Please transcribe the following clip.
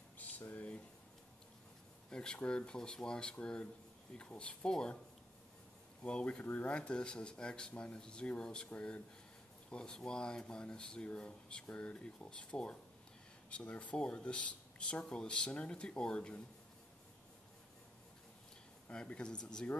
Say x squared plus y squared equals 4. Well, we could rewrite this as x minus 0 squared plus y minus 0 squared equals 4. So therefore, this circle is centered at the origin, right, because it's at 0,